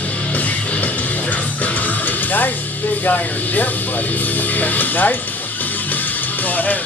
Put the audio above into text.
Nice big iron dip, buddy. Nice one. Go ahead.